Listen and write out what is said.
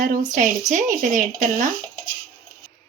Roast ஆகிடுச்சு. இப்போ இதை எடுத்துடலாம்.